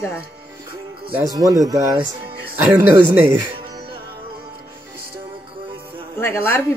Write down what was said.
That's one of the guys. I don't know his name. Like a lot of people.